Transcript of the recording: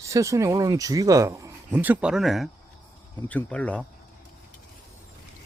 새순이 올라오는 주기가 엄청 빠르네. 엄청 빨라.